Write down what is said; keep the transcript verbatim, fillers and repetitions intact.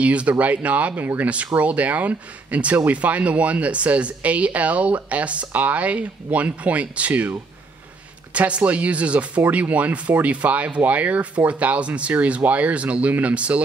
Use the right knob, and we're gonna scroll down until we find the one that says A L S I one point two. Tesla uses a forty-one forty-five wire, four thousand series wires and aluminum silicone.